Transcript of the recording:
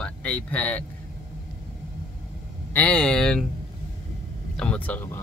APAC, and I'm gonna talk about.